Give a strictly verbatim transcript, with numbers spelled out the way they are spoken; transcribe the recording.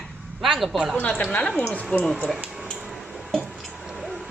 வாங்க போகலாம். ஸ்பூன் ஊற்றுறதுனால மூணு ஸ்பூன் ஊற்றுறேன்.